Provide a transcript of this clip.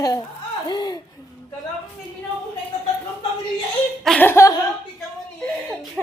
Kala mo may binubuhay na tatlong pamilya eh. Happy ka mo ni.